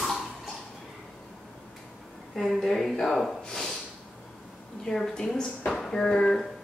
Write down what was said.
And there you go. Your